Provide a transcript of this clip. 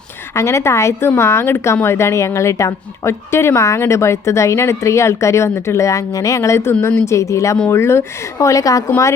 അങ്ങനെ താഴത്ത് മാങ്ങ എടുക്കാൻ പോയതാണ് ഞങ്ങൾ കേട്ടോ. ഒറ്റൊരു മാങ്ങ ഉണ്ട് പഴുത്തത്, അതിനാണ് ഇത്രയും ആൾക്കാർ വന്നിട്ടുള്ളത്. അങ്ങനെ ഞങ്ങൾ തിന്നൊന്നും ചെയ്തില്ല. മുകളിൽ ഓലെ കാക്കുമാർ.